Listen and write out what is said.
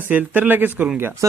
असेल तर लगेच करून घ्या.